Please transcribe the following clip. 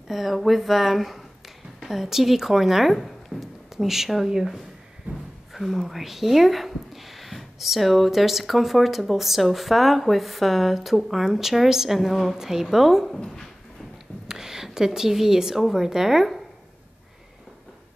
With a TV corner. Let me show you from over here. So there's a comfortable sofa with two armchairs and a little table. The TV is over there.